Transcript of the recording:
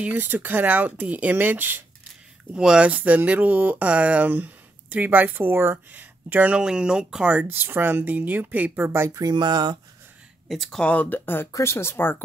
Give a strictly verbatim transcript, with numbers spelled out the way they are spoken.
Used to cut out the image was the little um, three by four journaling note cards from the new paper by Prima. It's called uh, Christmas Sparkle.